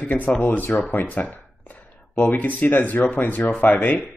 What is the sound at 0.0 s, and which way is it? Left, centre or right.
Speech, left.